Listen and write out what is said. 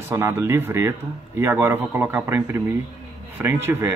Selecionado livreto e agora eu vou colocar para imprimir frente e verso.